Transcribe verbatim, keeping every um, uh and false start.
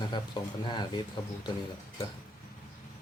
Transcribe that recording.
นะครับสองพันห้า Red Carbo ตัวนี้แหละรหัส